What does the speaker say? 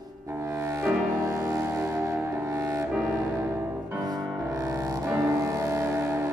(no speech)